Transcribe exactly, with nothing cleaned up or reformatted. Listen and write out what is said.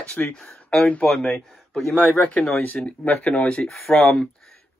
Actually owned by me, but you may recognise it, recognise it from